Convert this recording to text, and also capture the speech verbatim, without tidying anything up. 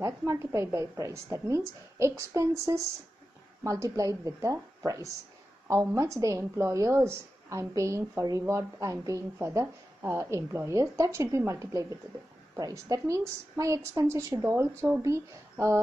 Lakh multiplied by price. That means expenses multiplied with the price. How much the employers I'm paying for reward, I'm paying for the uh, employers, that should be multiplied with the price. That means my expenses should also be uh,